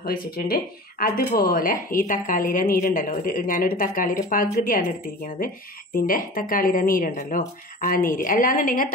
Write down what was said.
ഒഴിച്ചിട്ടുണ്ട്. അതുപോലെ ഈ തക്കാളിയുടെ നീരുണ്ടല്ലോ, ഞാനൊരു തക്കാളിയുടെ പകുതിയാണ് എടുത്തിരിക്കുന്നത്. ഇതിന്റെ തക്കാളിയുടെ നീരുണ്ടല്ലോ, ആ നീര് അല്ലാന്നുണ്ടെങ്കിൽ.